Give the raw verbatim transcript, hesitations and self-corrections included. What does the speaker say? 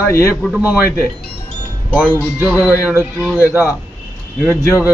ఏ కుటుంబం అయితే వారు ఉద్యోగం అయి ఉండొచ్చు లేదా నిరుద్యోగ.